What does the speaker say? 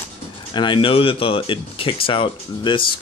And I know that it kicks out this